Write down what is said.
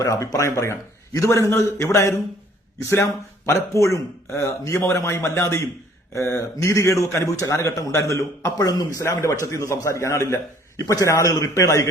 അഭിപ്രായം പറയാണ്. ഇതുവരെ നിങ്ങൾ എവിടായിരുന്നു? ഇസ്ലാം പലപ്പോഴും നിയമപരമായും അല്ലാതെയും നീതികേടുമൊക്കെ അനുഭവിച്ച കാലഘട്ടം ഉണ്ടായിരുന്നല്ലോ. അപ്പോഴൊന്നും ഇസ്ലാമിന്റെ പക്ഷത്തിൽ നിന്ന് സംസാരിക്കാൻ ആളില്ല. ഇപ്പൊ ചില ആളുകൾ റിട്ടയർഡ് ആയി.